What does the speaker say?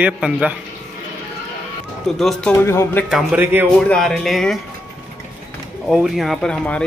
15। तो दोस्तों अभी हम अपने कमरे के ओर जा रहे हैं और यहाँ पर हमारे।